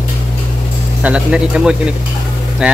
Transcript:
Salat na ito mo.